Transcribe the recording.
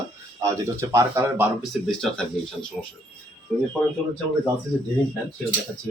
আর যেটা হচ্ছে per colour 12 পিসের বেস্টার থাকবে ইনশাল্লাহ, সমস্যা নেই। তো এরপরে চলে হচ্ছে আমাদের গার্লসের যে ডেনিম প্যান্ট, সেটা দেখাচ্ছি।